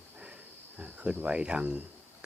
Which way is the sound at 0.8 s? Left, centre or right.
Right.